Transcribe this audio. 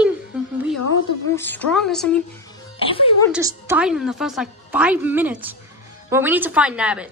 We are the most strongest. I mean, everyone just died in the first, like, 5 minutes. Well, we need to find Nabbit.